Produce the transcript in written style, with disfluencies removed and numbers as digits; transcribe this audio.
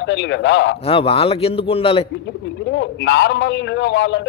కదా, వాళ్ళకి ఎందుకు ఉండాలి? ఇప్పుడు నార్మల్ గా వాళ్ళంటే.